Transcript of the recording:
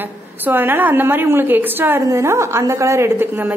So அதனால அந்த மாதிரி உங்களுக்கு எக்ஸ்ட்ரா இருந்ததுன்னா அந்த கலர் எடுத்துக்கோங்க.